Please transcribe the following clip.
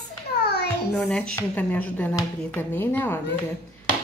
O meu netinho tá me ajudando a abrir também, né, Oliver?